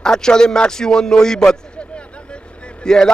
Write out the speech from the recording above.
Actually, Max, you won't know he, but yeah,